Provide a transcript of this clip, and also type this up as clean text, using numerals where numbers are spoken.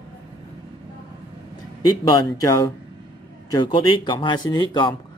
X bình trừ trừ cos x cộng 2 sin x cộng.